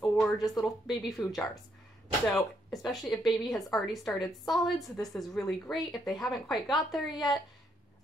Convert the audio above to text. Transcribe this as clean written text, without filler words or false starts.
or just little baby food jars. So especially if baby has already started solids, this is really great. If they haven't quite got there yet,